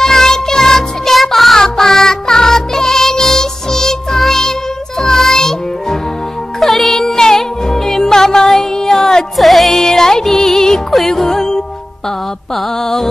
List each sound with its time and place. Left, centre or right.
0.0 s music: centre
1.1 s music: centre
1.6 s music: centre
6.6 s music: centre
9.4 s music: centre
9.8 s music: centre
12.8 s music: centre